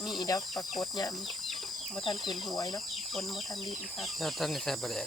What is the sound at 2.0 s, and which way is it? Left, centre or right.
Speech, centre.